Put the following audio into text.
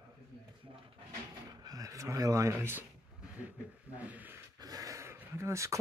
Firelighters. Look at this.